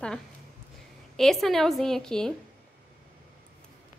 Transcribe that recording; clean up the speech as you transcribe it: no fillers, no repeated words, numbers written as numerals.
Tá? Esse anelzinho aqui.